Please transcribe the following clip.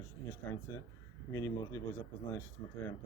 Mieszkańcy mieli możliwość zapoznania się z materiałem.